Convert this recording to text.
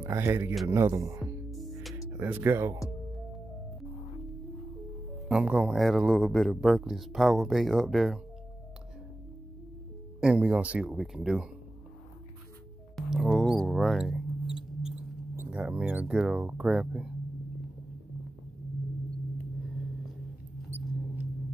I had to get another one. Let's go. I'm gonna add a little bit of Berkley's PowerBait up there, and we're gonna see what we can do. All right. Got me a good old crappie.